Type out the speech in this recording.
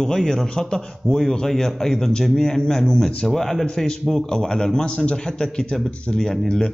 يغير الخط ويغير أيضا جميع المعلومات سواء على الفيسبوك أو على الماسنجر، حتى كتابة يعني.